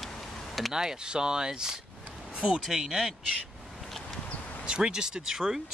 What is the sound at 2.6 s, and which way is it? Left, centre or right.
Speech, centre.